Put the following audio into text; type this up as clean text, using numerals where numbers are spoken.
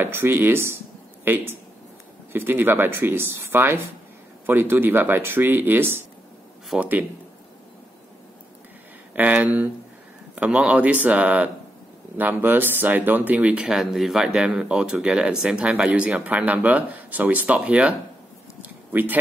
3 is 8. 15 divided by 3 is 5. 42 divided by 3 is 14. And among all these numbers, I don't think we can divide them all together at the same time by using a prime number. So we stop here. We take